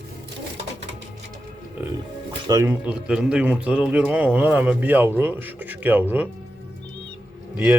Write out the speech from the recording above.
Kuşlar yumurtladıklarında yumurtaları alıyorum ama ona rağmen bir yavru, şu küçük yavru, diğer